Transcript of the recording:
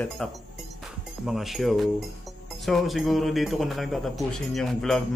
Setup mga show. So siguro dito ko na lang tatapusin yung vlog.